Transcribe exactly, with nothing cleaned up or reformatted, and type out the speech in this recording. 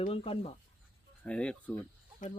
เบิ่งก่อนบอก ให้เลขสูตร เพิ่น